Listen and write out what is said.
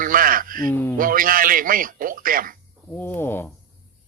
มา ว่าง่ายๆ เลขไม่หกแต้ม โอ้